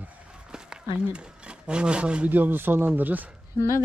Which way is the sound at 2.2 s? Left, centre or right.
Right.